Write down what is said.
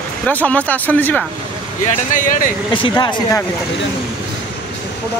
ପୁରା ସମସ୍ତେ ଆସନ୍ତି, ଯିବା। ଇଆଡ଼େ ନା ଇଆଡ଼େ? ସିଧା ସିଧା ଭିତରେ।